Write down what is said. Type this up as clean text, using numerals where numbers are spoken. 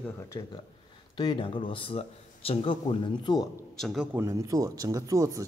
个和这个都有两个螺丝，整个滚轮座、整个滚轮座、整个座子。